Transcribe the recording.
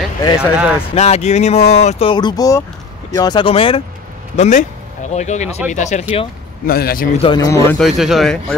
Eso es. Nada, aquí venimos todo el grupo y vamos a comer. ¿Dónde? Al Goiko, que nos invita Sergio. No, no nos invitó en ningún momento, he dicho eso, eh. Oye,